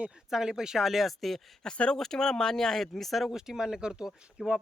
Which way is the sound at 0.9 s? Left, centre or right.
Centre.